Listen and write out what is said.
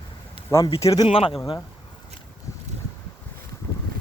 Lan bitirdin lan hayvanı.